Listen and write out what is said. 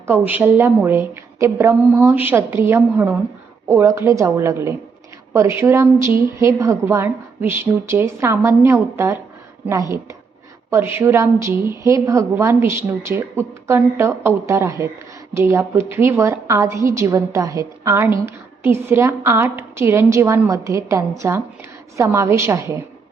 कौशल्यामुळे ते ब्रह्मक्षत्रिय म्हणून ओळखले जाऊ लागले. परशुरामजी हे भगवान विष्णूचे सामान्य अवतार नाहीत. परशुरामजी हे भगवान विष्णूचे उत्कट अवतार आहेत, जे या पृथ्वीवर आजही जिवंत आहेत आणि तिसऱ्या 8 चिरंजीवांमध्ये त्यांचा समावेश आहे.